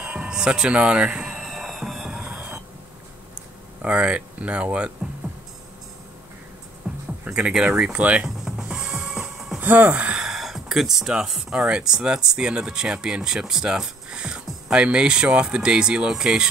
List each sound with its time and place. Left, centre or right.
0.0 s speech: right
1.2 s a sound: centre
3.8 s speech: right
6.8 s music: right
7.2 s speech: centre
8.7 s music: centre
9.6 s speech: right
10.1 s gasp: centre
11.5 s speech: right